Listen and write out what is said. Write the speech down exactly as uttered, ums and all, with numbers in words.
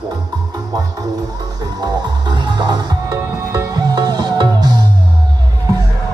Vasco Senghor.